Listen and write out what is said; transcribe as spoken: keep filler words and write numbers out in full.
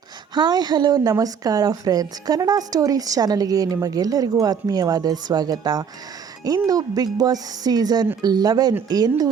Hi, hello, ನಮಸ್ಕಾರ friends. Kannada stories ಚಾನಲ್ಗೆ ನಿಮಗೆಲ್ಲರಿಗೂ ಆತ್ಮೀಯವಾದ ಸ್ವಾಗತ. ಇಂದು big boss season eleven ಎಂದು.